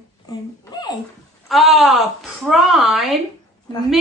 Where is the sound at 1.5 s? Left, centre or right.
Centre.